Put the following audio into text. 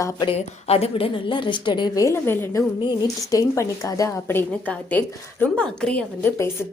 சாப்பிடு, அதை விட நல்லா ரெஸ்ட் எடு, வேலை வேலைன்னு உன்னைய நீ ஸ்டெயின் பண்ணிக்காத அப்படின்னு கார்த்திக் ரொம்ப அக்கறையாக வந்து பேசிட்டு.